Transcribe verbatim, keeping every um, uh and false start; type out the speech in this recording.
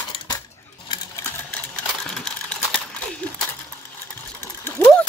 Who?